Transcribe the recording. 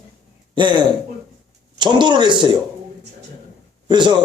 예, 전도를 했어요. 그래서.